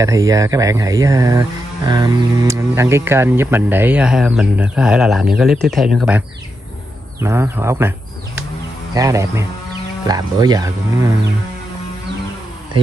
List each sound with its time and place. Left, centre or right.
0.0 s speech: centre
8.9 s speech: centre